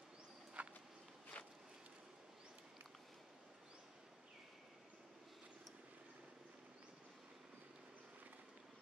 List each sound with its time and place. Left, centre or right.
0.6 s walk: right
1.3 s walk: left